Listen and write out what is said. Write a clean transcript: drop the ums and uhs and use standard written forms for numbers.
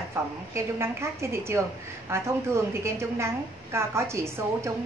Phẩm kem chống nắng khác trên thị trường. Thông thường thì kem chống nắng có chỉ số chống.